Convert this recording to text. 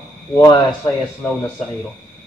Wa sayaslawna sa'ira.